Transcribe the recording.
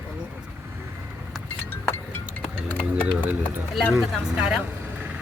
ഭയങ്കര വിറയല് കേട്ടോ. എല്ലാവർക്കും നമസ്കാരം.